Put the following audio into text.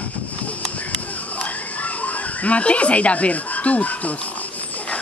Ma te sei dappertutto.